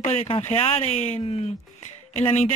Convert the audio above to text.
Puede canjear en la Nintendo.